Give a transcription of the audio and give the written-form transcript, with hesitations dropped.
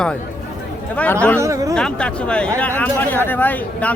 হয়। ভাই, আর দাম চাচ্ছে ভাই, এটা আমবাড়ি হাটে ভাই দাম।